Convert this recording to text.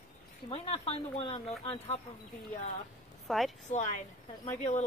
You might not find the one on top of the slide. That might be a little.